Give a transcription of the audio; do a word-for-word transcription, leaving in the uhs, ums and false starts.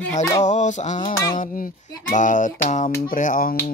ហើយល្អស្អាត បើតាមព្រះអង្គ។